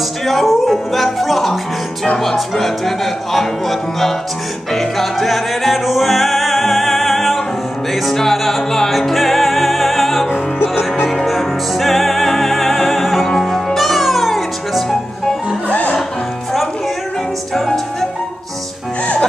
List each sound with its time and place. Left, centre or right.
0.3 s speech: centre
4.7 s music: centre
13.3 s music: centre
15.7 s music: left